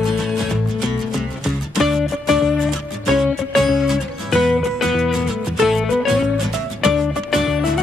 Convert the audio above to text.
(no speech)